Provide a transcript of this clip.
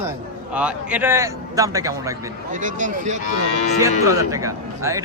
এটা দামটা কেমন রাখবেন? এটার দাম 76,000। 76,000 টাকা। এটা।